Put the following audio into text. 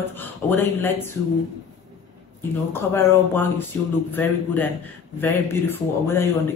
Or whether you like to, you know, cover up while you still look very good and very beautiful, or whether you're on the